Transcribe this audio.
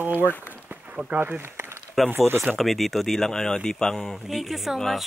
Work. Pagkatid. Photos lang kami dito, di lang ano, di pang Thank you so much.